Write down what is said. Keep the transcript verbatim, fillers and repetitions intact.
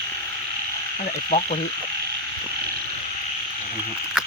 ไอ้ป๊อกคนนี้